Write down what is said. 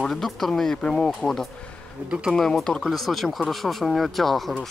Редукторный и прямого хода. Редукторное мотор-колесо чем хорошо, что у него тяга хорошая.